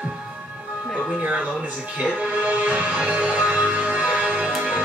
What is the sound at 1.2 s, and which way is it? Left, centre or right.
A woman's voice, right.